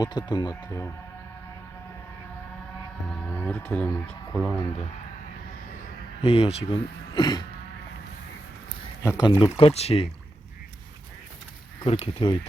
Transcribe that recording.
못했던 것 같아요. 이렇게 되면 좀 곤란한데, 여기가 지금 약간 늪같이 그렇게 되어 있다.